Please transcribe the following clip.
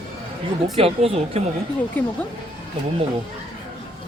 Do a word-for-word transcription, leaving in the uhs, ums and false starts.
이거 먹기 아까워서 어떻게 먹음? 이거 어떻게 먹음? 나 못 먹어.